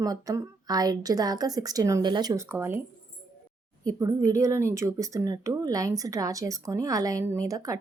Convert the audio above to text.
మొత్తం ఆ ఎడ్జ్ దాకా 16 ఉండేలా చూసుకోవాలి. ఇప్పుడు వీడియోలో నేను చూపిస్తున్నట్టు లైన్స్ డ్రా చేసుకొని ఆ లైన్ మీద కట్.